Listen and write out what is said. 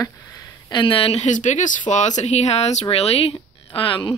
And then his biggest flaws that he has, really,